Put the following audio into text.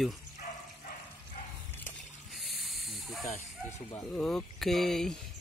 Pikas, suba. Okay.